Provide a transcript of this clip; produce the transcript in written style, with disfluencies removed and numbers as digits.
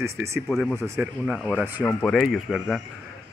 Sí podemos hacer una oración por ellos, ¿verdad?